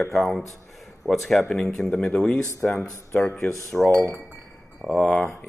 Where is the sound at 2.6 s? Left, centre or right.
Centre.